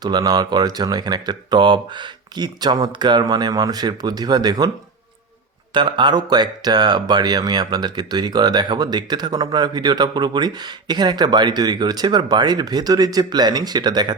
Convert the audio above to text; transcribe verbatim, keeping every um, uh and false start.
তোলা নেওয়ার করার জন্য এখানে একটা টব। কি চমৎকার, মানে মানুষের প্রতিভা দেখুন। তার আরও কয়েকটা বাড়ি আমি আপনাদেরকে তৈরি করা দেখাবো, দেখতে থাকুন আপনারা ভিডিওটা পুরোপুরি। এখানে একটা বাড়ি তৈরি করেছে, এবার বাড়ির ভেতরের যে প্ল্যানিং সেটা দেখা।